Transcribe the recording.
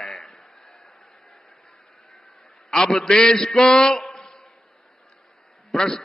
अब देश को।